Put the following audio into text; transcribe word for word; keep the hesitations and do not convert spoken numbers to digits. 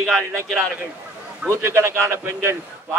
இழக்கிறார்கள். நூற்றுக்கணக்கான பெண்கள்.